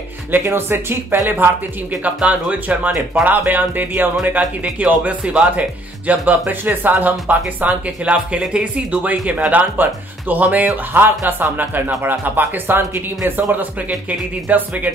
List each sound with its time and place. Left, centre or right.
0.3 s speech: right
2.2 s speech: right
6.6 s speech: right